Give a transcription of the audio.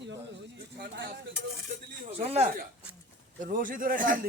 শোন না, রশি ধরে টান।